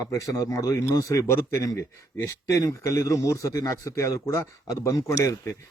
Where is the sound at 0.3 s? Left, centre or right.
Left.